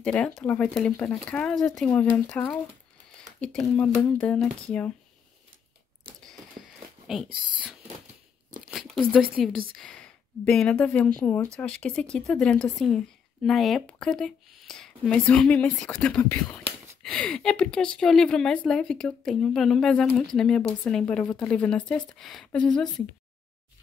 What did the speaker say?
Ela vai estar limpando a casa, tem um avental e tem uma bandana aqui, ó. É isso. Os dois livros bem nada a ver um com o outro. Eu acho que esse aqui tá dentro, assim, na época, né? Mas O Homem Mais Rico da Babilônia. É porque eu acho que é o livro mais leve que eu tenho, pra não pesar muito na minha bolsa, né? Embora eu vou estar levando a cesta, mas mesmo assim.